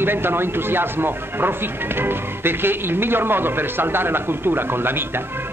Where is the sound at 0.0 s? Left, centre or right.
Right.